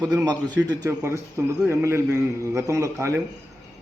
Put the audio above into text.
పొద్దున మాకు సీటు ఇచ్చే పరిస్థితి ఉండదు. ఎమ్మెల్యేలు మేము గతంలో కాలేం.